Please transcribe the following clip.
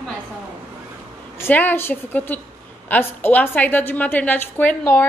Você acha? Ficou tudo... A saída de maternidade ficou enorme.